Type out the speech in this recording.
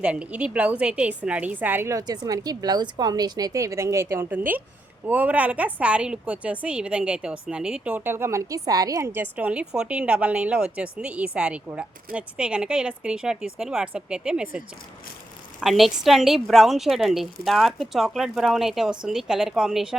ఇదండి, ఇది బ్లౌజ్ అయితే ఇస్తున్నాడు. ఈ శారీలో వచ్చేసి మనకి బ్లౌజ్ కాంబినేషన్ అయితే ఈ విధంగా అయితే ఉంటుంది. ఓవరాల్గా శారీ లుక్ వచ్చేసి ఈ విధంగా అయితే వస్తుందండి. ఇది టోటల్గా మనకి శారీ and just only 1499లో వచ్చేస్తుంది ఈ శారీ కూడా. నచ్చితే కనుక ఇలా స్క్రీన్ షాట్ తీసుకొని వాట్సాప్కి అయితే మెసేజ్. అండ్ నెక్స్ట్ అండి, బ్రౌన్ షేడ్ అండి. Dark chocolate brown అయితే వస్తుంది కలర్ కాంబినేషన్.